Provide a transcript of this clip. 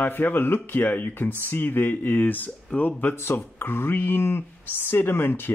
Now, if you have a look here, you can see there is little bits of green sediment here.